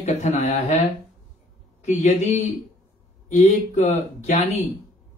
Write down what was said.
कथन आया है कि यदि एक ज्ञानी।